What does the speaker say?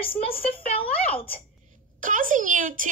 Must have fell out, causing you to.